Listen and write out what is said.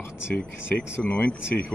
80, 96.